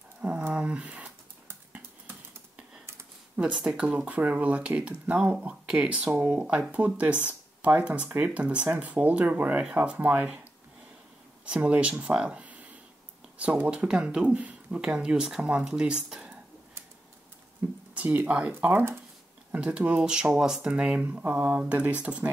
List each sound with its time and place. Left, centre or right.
0.5 s speech: centre
3.3 s speech: centre
11.4 s speech: centre
17.6 s a sound: right
17.9 s speech: right